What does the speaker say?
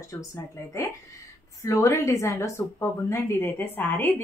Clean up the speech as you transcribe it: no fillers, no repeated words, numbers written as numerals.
చూసినట్లయితే ఫ్లోరల్ డిజైన్లో సూపర్ ఉందండి ఇదైతే శారీ.